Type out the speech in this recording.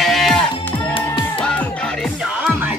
Vâng, cho điểm nhỏ mà.